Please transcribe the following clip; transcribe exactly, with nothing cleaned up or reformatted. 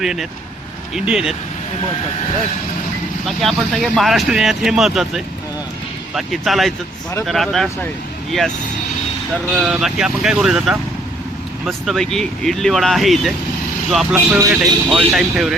आहेत, इंडियन आहेत, हे महत्वाचं आहे. बाकी आपण सगळे महाराष्ट्रीयन आहेत, हे महत्वाचं आहे. बाकी चालायचंच. तर आता भारत माझा देश आहे. यस, तर अं, बाकी आपण काय करूयात आता? मस्तपैकी इडली वडा आहे इथे, जो आपला फेवरेट आहे, all time favourite.